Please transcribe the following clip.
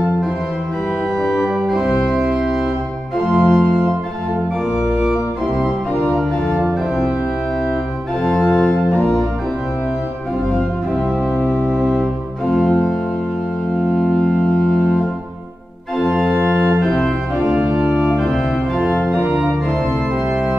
(no speech)